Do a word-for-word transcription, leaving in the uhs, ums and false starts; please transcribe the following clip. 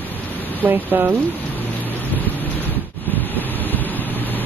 My thumb.